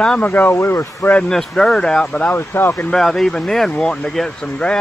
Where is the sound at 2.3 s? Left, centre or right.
Left.